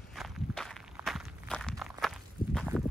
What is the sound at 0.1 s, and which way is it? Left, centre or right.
Walk, centre.